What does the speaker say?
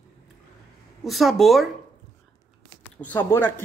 O sabor aqui.